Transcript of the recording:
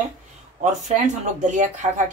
और फ्रेंड्स, हम लोग दलिया खा खा।